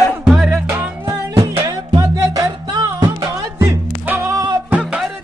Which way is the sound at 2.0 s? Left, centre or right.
Right.